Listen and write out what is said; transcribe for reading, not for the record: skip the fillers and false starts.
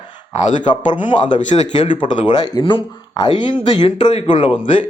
அதுக்கப்புறமும் அந்த விஷயத்தை கேள்விப்பட்டது கூட இன்னும் 5 இன்டர்வியூக்குள்ளே வந்து.